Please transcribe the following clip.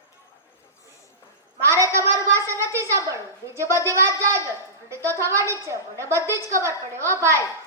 મારે તમારું ભાષણ નથી સાંભળવું. બીજી બધી વાત જવા દો, ચૂંટણી તો થવાની જ છે, મને બધી જ ખબર પડે હો ભાઈ.